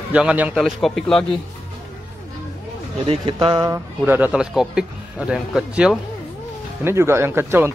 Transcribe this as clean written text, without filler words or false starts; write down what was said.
Jangan yang teleskopik lagi. Jadi kita udah ada teleskopik, ada yang kecil. Ini juga yang kecil.